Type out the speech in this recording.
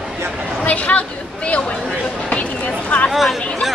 Like, how do you feel when you're eating this hot spicy?